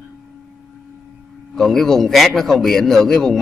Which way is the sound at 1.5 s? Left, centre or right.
Centre.